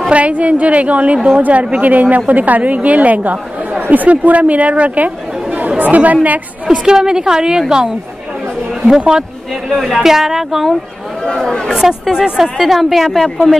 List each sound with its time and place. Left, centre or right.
0.1 s a woman's voice: right
6.8 s a woman's voice: centre
11.2 s speech: centre
11.7 s speech: centre